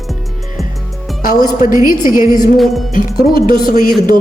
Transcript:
А ось подивіться, я візьму круг до своїх долонь.